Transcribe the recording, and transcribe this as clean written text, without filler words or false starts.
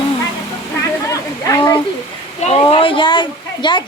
โอ้ยยายยาย